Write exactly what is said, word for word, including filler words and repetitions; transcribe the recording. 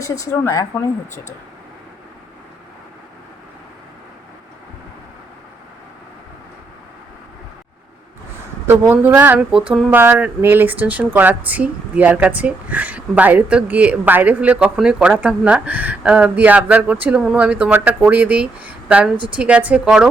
এসেছিল না, এখনই হচ্ছে এটা। তো বন্ধুরা, আমি প্রথমবার নেল এক্সটেনশন করাচ্ছি দিয়ার কাছে। বাইরে তো গিয়ে বাইরে হলে কখনোই করাতাম না। দিয়া আবদার করছিল, মনু আমি তোমারটা করিয়ে দিই। তা আমি বলছি ঠিক আছে করো।